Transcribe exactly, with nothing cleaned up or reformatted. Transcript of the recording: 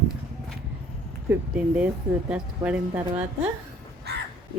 Fifteen days కష్టపడిన తర్వాత.